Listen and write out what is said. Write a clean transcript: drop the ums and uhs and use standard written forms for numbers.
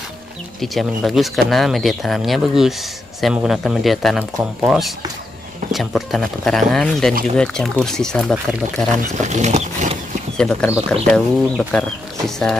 Dijamin bagus karena media tanamnya bagus. Saya menggunakan media tanam kompos, campur tanah pekarangan, dan juga campur sisa bakar-bakaran seperti ini. Saya bakar-bakar daun, bakar sisa.